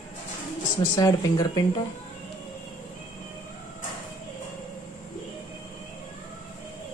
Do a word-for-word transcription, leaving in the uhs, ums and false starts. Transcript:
इसमें side fingerprint है।